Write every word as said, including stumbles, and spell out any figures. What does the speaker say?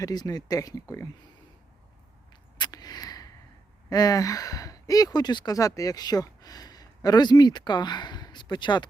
Різною технікою. Е, і хочу сказати, якщо розмітка спочатку.